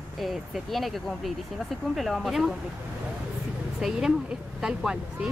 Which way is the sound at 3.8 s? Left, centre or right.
Centre.